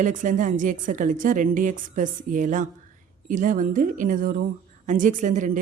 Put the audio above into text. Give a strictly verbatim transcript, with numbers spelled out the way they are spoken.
ஏழு எக்ஸ்லேருந்து அஞ்சு எக்ஸை கழிச்சா ரெண்டு எக்ஸ் ப்ளஸ் ஏழா? இதில் வந்து என்னது வரும்? அஞ்சு எக்ஸ்லேருந்து ரெண்டு.